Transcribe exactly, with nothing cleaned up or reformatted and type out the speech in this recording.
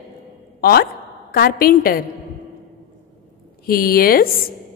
or carpenter. He is.